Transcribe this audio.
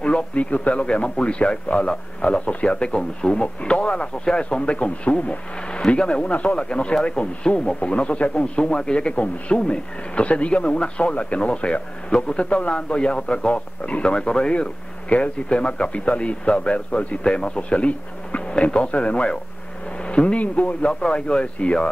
Lo aplique usted a lo que llaman publicidad a la sociedad de consumo. Todas las sociedades son de consumo. Dígame una sola que no sea de consumo, porque una sociedad de consumo es aquella que consume. Entonces dígame una sola que no lo sea. Lo que usted está hablando ya es otra cosa, permítame corregir, que es el sistema capitalista versus el sistema socialista. Entonces, de nuevo, la otra vez yo decía,